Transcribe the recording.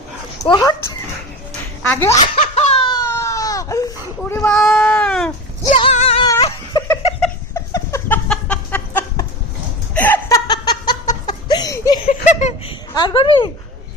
ওঠ আগে। ওরে মা, ইয়া! আর করবি?